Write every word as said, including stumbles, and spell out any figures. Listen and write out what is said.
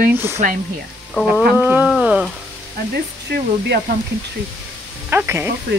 Going to climb here. The pumpkin. Oh. And this tree will be a pumpkin tree. Okay. Hopefully.